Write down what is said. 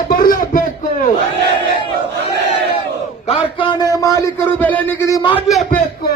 ಬರಲೇಬೇಕು. ಕಾರ್ಖಾನೆ ಮಾಲೀಕರು ಬೆಲೆ ನಿಗದಿ ಮಾಡಲೇಬೇಕು.